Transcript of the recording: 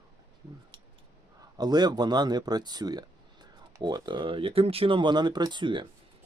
Але вона не працює. От, яким чином вона не працює?